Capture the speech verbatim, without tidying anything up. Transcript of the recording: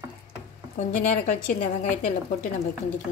கொஞ்ச நேரம் கழித்து இந்த வெங்காயத்தை இதில் போட்டு நம்ம கிண்டிக்கலாம்.